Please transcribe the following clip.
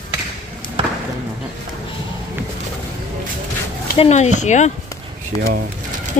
Tên nó gì xíu? Xíu.